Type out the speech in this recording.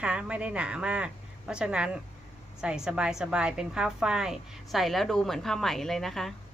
คะไม่ได้หนามาก เพราะฉะนั้น ใส่สบายๆเป็นผ้าฝ้าย ใส่แล้วดูเหมือนผ้าไหมเลยนะคะ